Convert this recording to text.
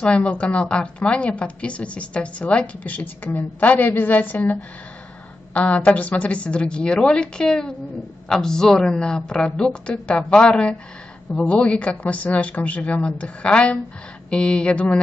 С вами был канал ArtMania. Подписывайтесь, ставьте лайки, пишите комментарии обязательно. Также смотрите другие ролики, обзоры на продукты, товары, влоги, как мы с сыночком живем, отдыхаем. И я думаю,